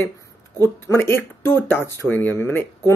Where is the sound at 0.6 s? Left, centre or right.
Left.